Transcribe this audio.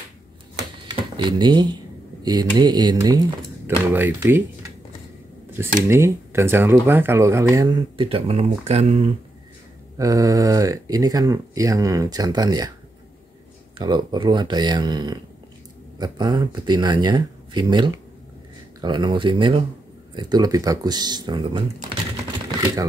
Ini dongle WiFi. Terus ini, dan jangan lupa kalau kalian tidak menemukan ini kan yang jantan ya. Kalau perlu ada yang apa betinanya, female. Kalau nemu female itu lebih bagus teman-teman. Jadi kalau